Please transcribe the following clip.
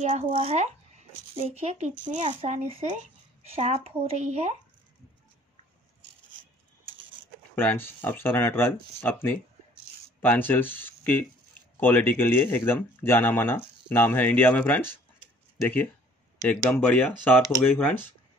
किया हुआ है। देखिए कितनी आसानी से शार्प हो रही है। फ्रेंड्स, अप्सरा नटराज अपनी पेंसिल्स की क्वालिटी के लिए एकदम जाना माना नाम है इंडिया में। फ्रेंड्स देखिए एकदम बढ़िया शार्प हो गई फ्रेंड्स।